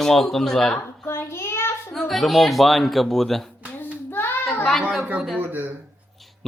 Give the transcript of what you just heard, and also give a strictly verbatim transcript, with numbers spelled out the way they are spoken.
Знімав в тому залі. Конечно. Ну, Думав, банька буде. Не знаю. Так банька буде. Буде.